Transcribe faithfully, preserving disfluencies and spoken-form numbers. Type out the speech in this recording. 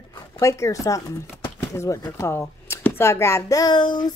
Quaker something is what they're called. So I grabbed those.